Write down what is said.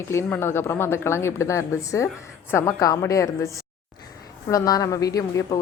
Clean பண்ணதுக்கப்புறமா அந்த கிழங்கு இப்படி தான் இருந்துச்சு. செம்ம காமெடியாக இருந்துச்சு. இவ்வளோ தான் நம்ம வீடியோ முடிய போகுது.